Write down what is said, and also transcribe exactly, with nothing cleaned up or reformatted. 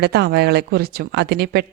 താമരകളെക്കുറിച്ചും അതിനെ.